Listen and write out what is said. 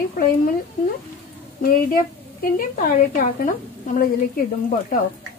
ഫ്ലെയിമിൽ നിന്ന് മീഡിയത്തിന്റെയും താഴേക്ക് ആക്കണം നമ്മൾ ഇതിലേക്ക് ഇടുമ്പോൾ കേട്ടോ.